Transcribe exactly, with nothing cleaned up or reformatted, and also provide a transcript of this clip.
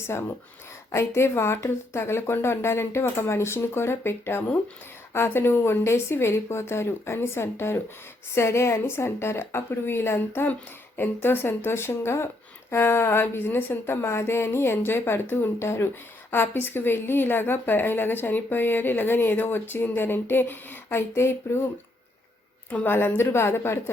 అయితే వాటర్ తగలకుండా ఉండాలంటే ఒక మనిషిని కూడా పెట్టాము, అతను వండేసి వెళ్ళిపోతారు అనేసి అంటారు. సరే అనేసి అంటారు. అప్పుడు వీళ్ళంతా ఎంతో సంతోషంగా ఆ బిజినెస్ అంతా మాదే అని ఎంజాయ్ పడుతూ ఉంటారు. ఆఫీస్కి వెళ్ళి ఇలాగా ఇలాగ చనిపోయారు, ఇలాగ ఏదో వచ్చింది అని అంటే, అయితే ఇప్పుడు వాళ్ళందరూ బాధపడతారు.